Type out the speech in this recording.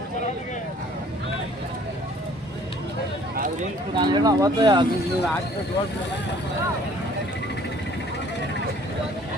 ನಾನು ಹೇಳೋ ಅವತ್ತೇ ನೀವು ಹಾಕ್ಬೇಕು.